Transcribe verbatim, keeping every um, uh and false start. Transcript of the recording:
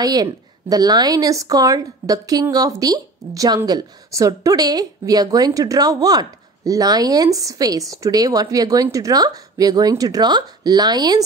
Lion. The lion is called the king of the jungle. So today we are going to draw what? Lion's face. Today what we are going to draw? We are going to draw lion's.